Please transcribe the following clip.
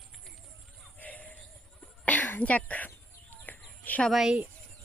যাক, সবাই।